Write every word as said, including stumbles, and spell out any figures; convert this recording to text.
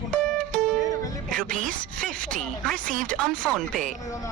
Rupees fifty received on PhonePe.